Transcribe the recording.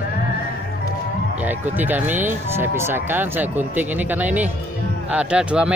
Ya, ikuti kami, saya pisahkan, saya gunting ini karena ini ada 2